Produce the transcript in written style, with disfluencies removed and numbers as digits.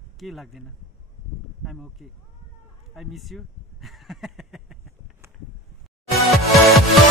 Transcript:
केही लाग्दैन। I'm okay. I miss you.